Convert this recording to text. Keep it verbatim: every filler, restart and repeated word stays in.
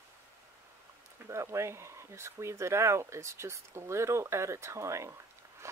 That way you squeeze it out, it's just a little at a time.